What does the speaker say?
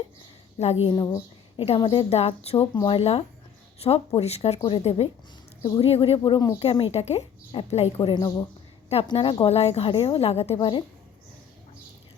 লাগিয়ে নেব। এটা আমাদের দাগ ছোপ ময়লা সব পরিষ্কার করে দেবে। তো ঘুরিয়ে ঘুরিয়ে পুরো মুখে আমি এটাকে অ্যাপ্লাই করে নেব। এটা আপনারা গলায় ঘাড়েও লাগাতে পারেন।